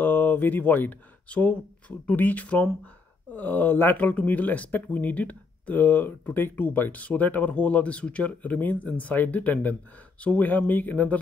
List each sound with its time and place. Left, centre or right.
0.0 s speech: left